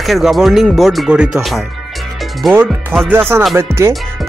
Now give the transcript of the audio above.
Governing board গঠিত হয়। Board Fazle Hasan আবেদকে